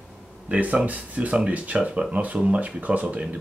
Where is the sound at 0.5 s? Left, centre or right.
Right.